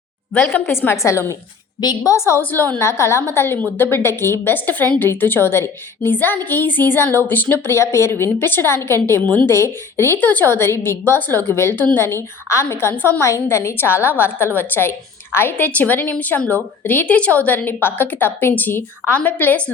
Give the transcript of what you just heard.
Welcome to smart Salomi. Bigg Boss హౌస్లో ఉన్న కళామ తల్లి ముద్దుబిడ్డకి బెస్ట్ ఫ్రెండ్ రీతు చౌదరి. నిజానికి ఈ సీజన్లో విష్ణుప్రియ పేరు వినిపించడానికంటే ముందే రీతు చౌదరి బిగ్ బాస్లోకి వెళ్తుందని, ఆమె కన్ఫర్మ్ అయిందని చాలా వార్తలు వచ్చాయి. అయితే చివరి నిమిషంలో రీతు చౌదరిని పక్కకి తప్పించి ఆమె ప్లేస్లో.